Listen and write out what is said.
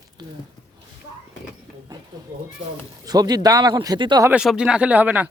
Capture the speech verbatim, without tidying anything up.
সবজির দাম এখন খেতে তো হবে, সবজি না খেলে হবে না।